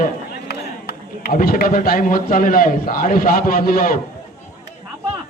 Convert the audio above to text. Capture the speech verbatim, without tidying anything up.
अभिषेकाचा time होत चाललेला आहे, साडेसात वाजलेले आहेत.